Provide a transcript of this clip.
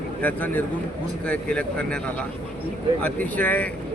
त्याचा निर्घृण खून करण्यात आला. अतिशय.